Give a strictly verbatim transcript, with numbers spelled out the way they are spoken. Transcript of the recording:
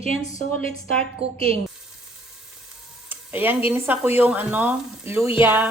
So, let's start cooking. Ayan, ginisa ko yung ano, luya.